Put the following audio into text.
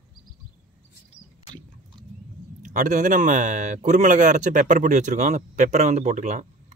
அடுத்து வந்து நம்ம குருமிளகா அரைச்சி பெப்பர் பொடி வச்சுருக்கோம். அந்த பெப்பரை வந்து போட்டுக்கலாம்.